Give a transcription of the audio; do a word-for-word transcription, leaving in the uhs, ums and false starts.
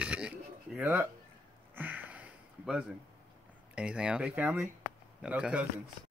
You hear that? Buzzing. Anything else? Big family, no No cousin? cousins.